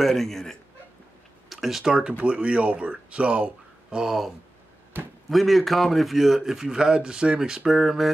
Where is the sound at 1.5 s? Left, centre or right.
Centre.